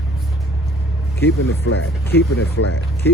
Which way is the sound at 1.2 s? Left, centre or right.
Left.